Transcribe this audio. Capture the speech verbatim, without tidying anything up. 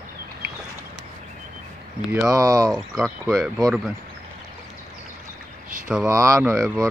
Jao, kako je borben. Stvarno je borben.